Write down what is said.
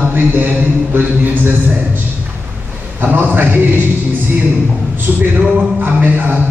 Do IDEB 2017. A nossa rede de ensino superou a